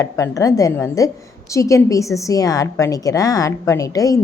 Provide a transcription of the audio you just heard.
Add பண்ணுறேன். தென் வந்து chicken பீசஸையும் add பண்ணிக்கிறேன். ஆட் பண்ணிவிட்டு.